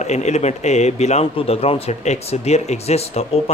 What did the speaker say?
An element A belong to the ground set X, there exists the open.